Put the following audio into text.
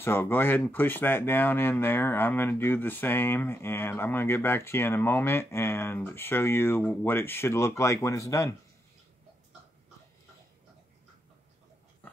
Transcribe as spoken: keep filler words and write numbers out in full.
So go ahead and push that down in there. I'm gonna do the same, and I'm gonna get back to you in a moment and show you what it should look like when it's done.